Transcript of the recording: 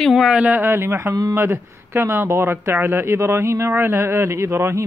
وعلى آل محمد كما باركت على إبراهيم وعلى آل إبراهيم.